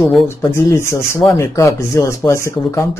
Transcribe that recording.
Поделиться с вами, как сделать пластиковый контейнер.